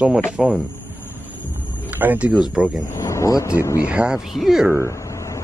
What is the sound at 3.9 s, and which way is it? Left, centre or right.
Speech, centre.